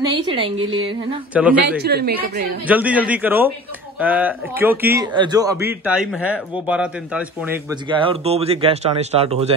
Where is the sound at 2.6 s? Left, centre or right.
Centre.